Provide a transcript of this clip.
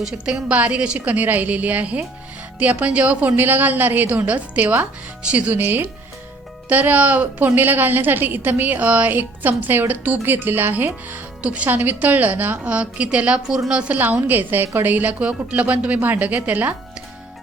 शकता की बारीक अशी कणी राहिलेली आहे. ती आपण जेव्हा फोडणीला घालणार हे धोंडस तेव्हा शिजून येईल. तर फोडणीला घालण्यासाठी इथं मी एक चमचा एवढं तूप घेतलेलं आहे. तूप छान वितळलं ना की त्याला पूर्ण असं लावून घ्यायचं आहे कढईला किंवा कुठलं पण तुम्ही भांडं घ्या त्याला.